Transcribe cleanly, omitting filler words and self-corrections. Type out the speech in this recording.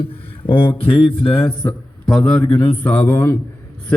O keyifle pazar günü sabahın.